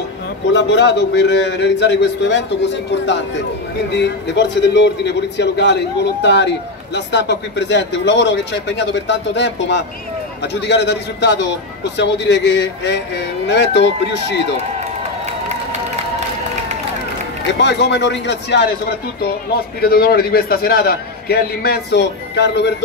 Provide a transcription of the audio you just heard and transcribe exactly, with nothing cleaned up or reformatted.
Collaborato per realizzare questo evento così importante, quindi le forze dell'ordine, polizia locale, i volontari, la stampa qui presente, un lavoro che ci ha impegnato per tanto tempo, ma a giudicare dal risultato possiamo dire che è un evento riuscito. E poi come non ringraziare soprattutto l'ospite d'onore di questa serata, che è l'immenso Carlo Verdone.